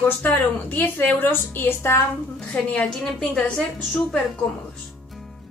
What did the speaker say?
Costaron 10 euros y están genial, tienen pinta de ser súper cómodos.